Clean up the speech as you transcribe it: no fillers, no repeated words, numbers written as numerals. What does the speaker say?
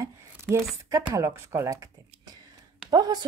Jest katalog z Collecty. Boho.